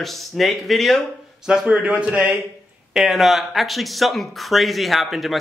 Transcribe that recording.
Snake video. So that's what we're doing today. And actually something crazy happened to my